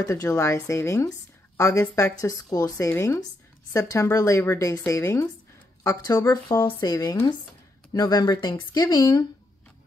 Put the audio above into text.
4th of July savings, August back to school savings, September Labor Day savings, October fall savings, November Thanksgiving,